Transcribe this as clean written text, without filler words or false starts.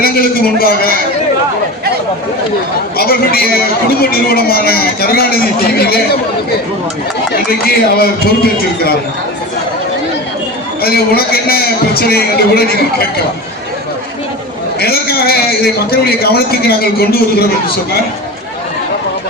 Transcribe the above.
தினங்களுக்கு முன்பாக அவர்களுடைய குடும்ப நிறுவனமான கருணாநிதி டிவியிலே இன்றைக்கு அவர் பொறுப்பேற்றிருக்கிறார். அதில் உனக்கு என்ன பிரச்சனை என்று கூட நீங்கள் கேட்கலாம். எதற்காக இதை மக்களுடைய கவனத்துக்கு நாங்கள் கொண்டு வருகிறோம் என்று சொன்னால்,